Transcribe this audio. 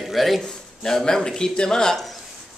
You ready? Now remember to keep them up.